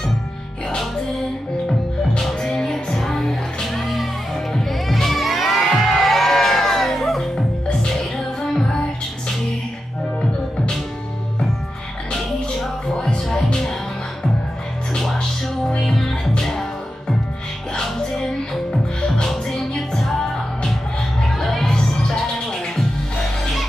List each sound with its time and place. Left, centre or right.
2.4 s music: centre
4.6 s crowd: centre
12.9 s music: centre
15.0 s music: centre
18.7 s music: centre